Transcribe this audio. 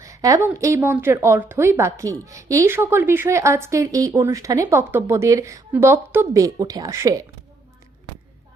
এবং এই মন্ত্রের অর্থই বা কী, এই সকল বিষয়ে আজকের এই অনুষ্ঠানে বক্তব্যদের বক্তব্যে উঠে আসে।